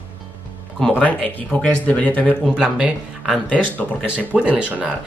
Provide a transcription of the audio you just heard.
Como gran equipo que es, debería tener un plan B ante esto, porque se pueden lesionar.